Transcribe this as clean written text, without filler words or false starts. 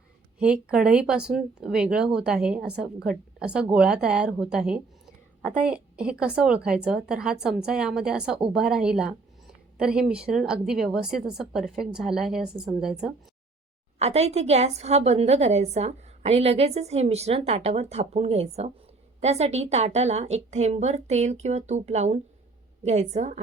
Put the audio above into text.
हे कढईपासून वेगळं होत आहे, असं असा गोळा तयार होत आहे. आता हे कसं ओळखायचं, तर हा चमचा यामध्ये असा उभा राहिला तर हे मिश्रण अगदी व्यवस्थित असं परफेक्ट झालं आहे असं समजायचं. आता इथे गॅस हा बंद करायचा आणि लगेचच हे मिश्रण ताटावर थापून घ्यायचं. त्यासाठी ताटाला एक थेंबभर तेल किंवा तूप लावून घ्यायचं.